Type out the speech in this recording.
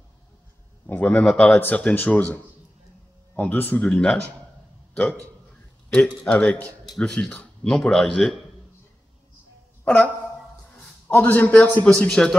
On voit même apparaître certaines choses en dessous de l'image. Toc. Et avec le filtre non polarisé. Voilà. En deuxième paire, c'est possible chez Atom.